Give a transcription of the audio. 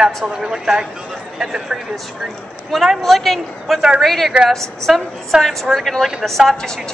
Capsule that we looked at at the previous screen. When I'm looking with our radiographs, sometimes we're going to look at the soft tissue.